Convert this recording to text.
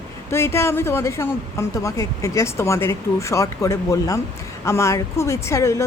তো এটা আমি তোমাদের সঙ্গে, আমি তোমাকে জাস্ট তোমাদের একটু শর্ট করে বললাম। আমার খুব ইচ্ছা রইল।